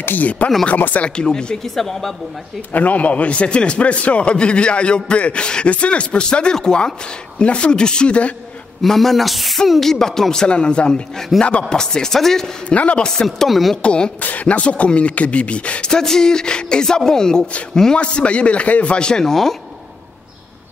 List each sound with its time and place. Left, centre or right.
0.0 s speech: left
1.0 s speech: centre
2.7 s a man's voice: left
8.8 s speech: centre
12.6 s a man's voice: left
13.0 s speech: centre
13.5 s speech: centre
13.8 s a man's voice: centre
14.2 s a man's voice: left
15.9 s a man's voice: centre